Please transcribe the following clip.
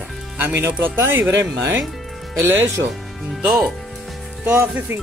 Aminoprotae y Bresma, ¿eh? Le he hecho dos. Esto hace